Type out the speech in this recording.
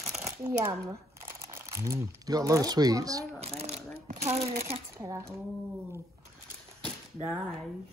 Yum. You got a lot of sweets. What are they? What are they? What are they? Carmen the Caterpillar. Oh, nice.